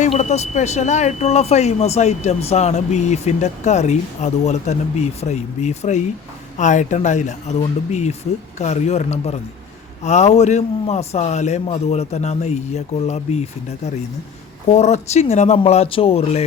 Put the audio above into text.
ഇവിടുത്തെ സ്പെഷ്യലായിട്ടുള്ള ഫേമസ് ഐറ്റംസാണ് ബീഫിന്റെ കറിയും അതുപോലെ തന്നെ ബീഫ് ഫ്രൈയും. ബീഫ് ഫ്രൈ ആയിട്ടുണ്ടായില്ല, അതുകൊണ്ട് ബീഫ് കറി ഒരെണ്ണം പറഞ്ഞ്. ആ ഒരു മസാലയും അതുപോലെ തന്നെ ആ നെയ്യൊക്കെ ഉള്ള ബീഫിന്റെ കറിയിൽ നിന്ന് കുറച്ചിങ്ങനെ നമ്മൾ ആ ചോറിലേക്ക്.